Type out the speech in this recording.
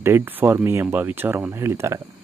Dead for me ಎಂಬ ವಿಚಾರವನ್ನು ಹೇಳಿದ್ದಾರೆ.